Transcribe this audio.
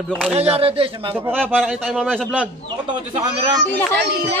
Ito po kaya para kita tayo mamaya sa vlog. Ako takot sa camera. Hindi na, hindi na.